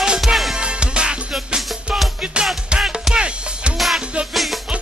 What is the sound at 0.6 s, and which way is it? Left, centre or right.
Music, centre.